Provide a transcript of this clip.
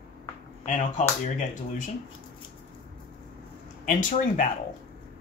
And I'll call Irrigate Delusion. Entering battle.